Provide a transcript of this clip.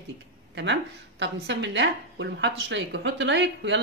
النتيجة. تمام. طب نسمي الله، واللي ما حطش like يحط like، ويلا.